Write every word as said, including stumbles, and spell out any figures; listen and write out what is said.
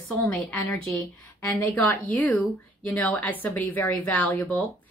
Soulmate energy, and they got you, you know, as somebody very valuable.